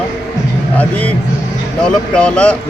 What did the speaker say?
అది డెవలప్ కావాలా.